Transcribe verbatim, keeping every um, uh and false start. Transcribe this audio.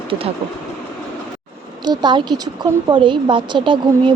থাকো। তো তার কিছুক্ষণ পরেই বাচ্চাটা ঘুমিয়ে।